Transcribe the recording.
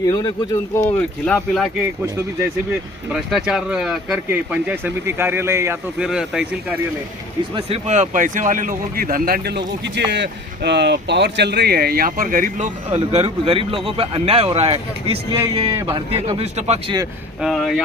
इन्होंने कुछ उनको खिला पिला के कुछ तो भी जैसे भी भ्रष्टाचार करके पंचायत समिति कार्यालय या तो फिर तहसील कार्यालय, इसमें सिर्फ पैसे वाले लोगों की, धनदांडे लोगों की पावर चल रही है। यहाँ पर गरीब लोगों पे अन्याय हो रहा है। इसलिए ये भारतीय कम्युनिस्ट पक्ष।